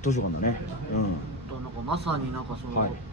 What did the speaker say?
図書館だね。うん。なんかまさになんかその、はい。